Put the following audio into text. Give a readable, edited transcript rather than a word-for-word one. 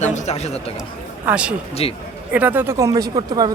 দাম হচ্ছে 80,000 টাকা। 80? জি। এটাতেও তো কম বেশি করতে পারবে।